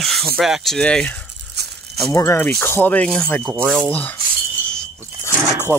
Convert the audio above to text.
We're back today, and we're going to be clubbing my grill. My club.